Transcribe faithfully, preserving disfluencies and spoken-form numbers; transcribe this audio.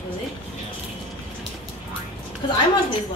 Really? Yeah. Cuz I'm on his.